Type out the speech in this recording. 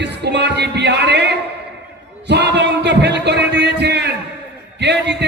কুমারজি বিহারে সব অঙ্ক ফেল করে দিয়েছেন। কে জিতে?